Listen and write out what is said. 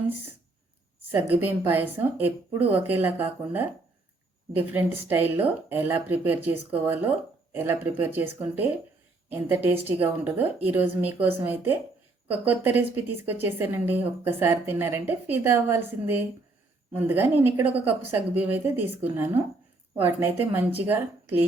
సగ్గుబియ్యం పాయసం ఎప్పుడూ ఒకేలా కాకుండా డిఫరెంట్ స్టైల్లో ఎలా ప్రిపేర్ చేసుకోవాలో, ఎలా ప్రిపేర్ చేసుకుంటే ఎంత టేస్టీగా ఉంటుందో ఈరోజు మీకోసం అయితే ఒక కొత్త రెసిపీ తీసుకొచ్చేసానండి. ఒక్కసారి తిన్నారంటే ఫిదా అవ్వాల్సిందే. ముందుగా నేను ఇక్కడ ఒక కప్పు సగ్గుబియ్యం అయితే తీసుకున్నాను. వాటిని అయితే మంచిగా క్లీన్